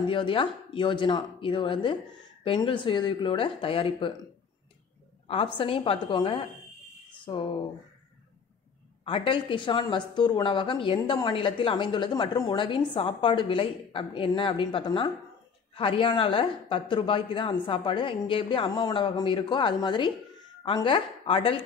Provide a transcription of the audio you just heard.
அந்தியோதயா யோஜனா. இது வந்து பெண்கள் சுய உதவிக்குழுவோட தயாரிப்பு. ஆப்ஷனையும் பார்த்துக்கோங்க. ஸோ அடல் கிசான் மஸ்தூர் உணவகம் எந்த மாநிலத்தில் அமைந்துள்ளது மற்றும் உணவின் சாப்பாடு விலை என்ன அப்படின்னு பார்த்தோம்னா ஹரியானாவில் 10 ரூபாய்க்கு தான் அந்த சாப்பாடு. இங்கே எப்படி அம்மா உணவகம் இருக்கோ அது மாதிரி அங்கே அடல்.